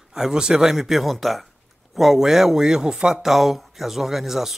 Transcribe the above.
Aí você vai me perguntar, qual é o erro fatal que as organizações